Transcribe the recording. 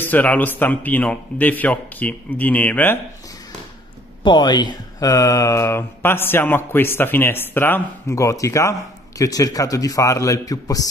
Questo era lo stampino dei fiocchi di neve. Poi passiamo a questa finestra gotica che ho cercato di farla il più possibile.